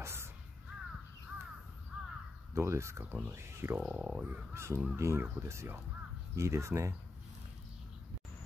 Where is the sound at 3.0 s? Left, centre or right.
Right.